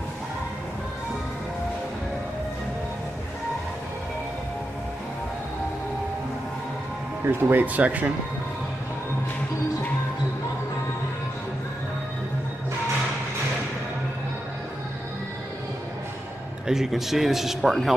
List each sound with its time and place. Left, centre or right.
7.2 s speech: right
16.6 s a man's voice: centre